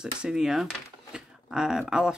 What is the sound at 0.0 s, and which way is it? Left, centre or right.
Speech, centre.